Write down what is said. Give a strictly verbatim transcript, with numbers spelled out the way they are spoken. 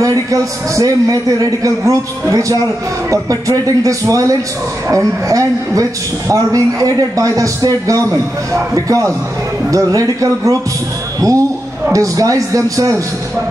Radicals, same Meitei radical groups which are perpetrating this violence and, and which are being aided by the state government, because the radical groups who disguise themselves.